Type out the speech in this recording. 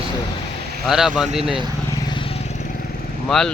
હારા બાંધીને માલ.